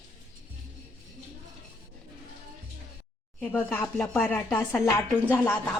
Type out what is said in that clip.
हे बघा, आपला पराठा असा लाटून झाला. आता.